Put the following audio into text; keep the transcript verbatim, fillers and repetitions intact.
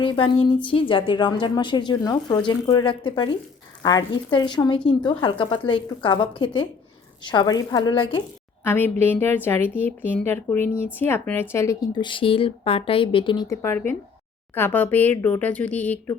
বানিয়ে নিচ্ছি যাতে রমজান মাসের জন্য ফ্রোজেন করে রাখতে পারি। আর ইফতারের সময় কিন্তু হালকা পাতলা একটু কাবাব খেতে সবারই ভালো লাগে। আমি ব্লেন্ডার জারে দিয়ে ব্লেন্ডার করে নিয়েছি, আপনারা চাইলে কিন্তু শিল পাটায় বেটে নিতে পারবেন। কাবাবের ডোটা যদি একটু